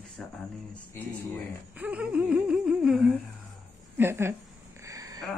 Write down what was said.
Siksaane suwe. Iya.